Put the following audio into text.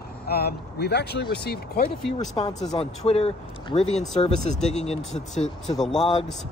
We've actually received quite a few responses on Twitter. Rivian Service is digging into the logs.